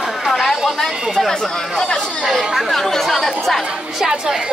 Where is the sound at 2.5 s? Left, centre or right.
Centre.